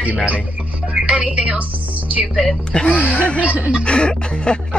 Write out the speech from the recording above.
You, Maddie. Anything else stupid.